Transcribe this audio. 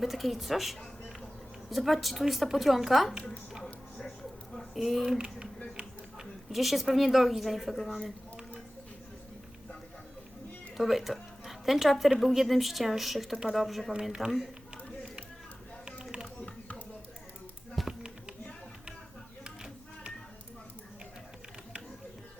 Takiej coś. Zobaczcie, tu jest ta potionka. I gdzieś jest pewnie Dogi zainfekowany. Ten chapter był jednym z cięższych, to dobrze pamiętam.